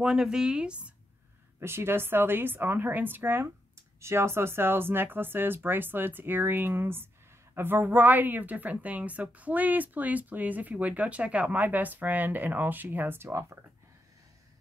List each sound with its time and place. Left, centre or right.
0.0 s speech: centre
1.6 s a woman's voice: right